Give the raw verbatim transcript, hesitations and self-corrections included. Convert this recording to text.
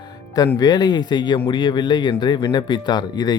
தன் வேலையை செய்ய முடியவில்லை என்று விண்ணப்பித்தார். இதை.